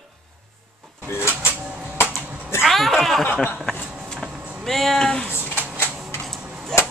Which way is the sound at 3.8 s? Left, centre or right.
Centre.